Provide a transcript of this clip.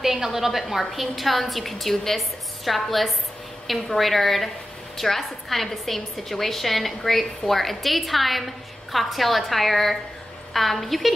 A little bit more pink tones, you could do this strapless embroidered dress. It's kind of the same situation, great for a daytime cocktail attire. You could